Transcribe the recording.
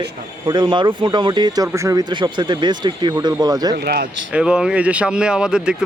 Hotel মারুফ মোটামুটি চরফ্যাশনের ভিতরে সবচাইতে বেস্ট একটি হোটেল বলা যায়। রাজ। এবং এই যে সামনে আমাদের দেখতে